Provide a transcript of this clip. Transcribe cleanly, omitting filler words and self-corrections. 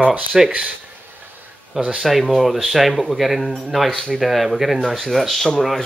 Part 6. As I say, more of the same, but we're getting nicely there. We're getting nicely there. Let's summarise.